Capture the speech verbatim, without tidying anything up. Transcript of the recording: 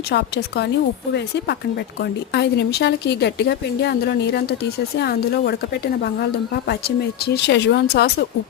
Chop చేసుకొని ఉప్పు వేసి పక్కన పెట్టుకోండి. ఐదు నిమిషాలకి గట్టిగా పిండి అందులో నీరంతా తీసేసి అందులో ఉడకపెట్టిన బంగాళదుంప, పచ్చిమిర్చి, షెజ్వాన్ సాస్, ఉప్పు.